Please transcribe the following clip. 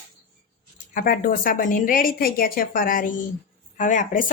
આપણા ઢોસા બનીને રેડી થઈ ગયા છે ફરારી. હવે આપણે.